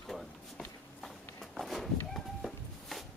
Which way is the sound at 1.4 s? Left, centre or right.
Centre.